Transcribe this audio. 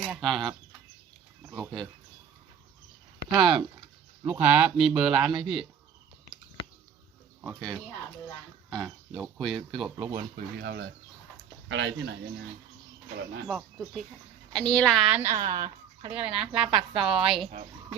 ใช่ครับ โอเค ถ้าลูกค้ามีเบอร์ร้านไหมพี่ โอเค นี่ค่ะเบอร์ร้าน เดี๋ยวคุยพี่กบรบกวนคุยพี่เขาเลย อะไรที่ไหนยังไงอร่อยมาก บอกจุดที่ค่ะ อันนี้ร้านเขาเรียกอะไรนะลาบปากซอย ครับ